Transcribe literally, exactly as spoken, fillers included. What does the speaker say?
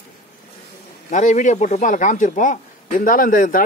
நிறைய வீடியோ போட்டிருப்போம், அதில் காமிச்சிருப்போம். இருந்தாலும் இந்த